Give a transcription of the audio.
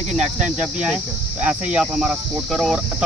कि next time जब भी आए तो ऐसे ही आप हमारा सपोर्ट करो और।